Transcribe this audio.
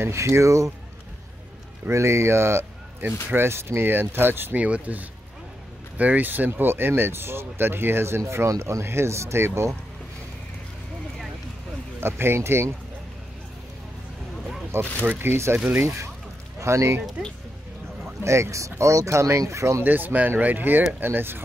And Hugh really impressed me and touched me with this very simple image that he has in front on his table. A painting of turkeys, I believe, honey, eggs, all coming from this man right here and his.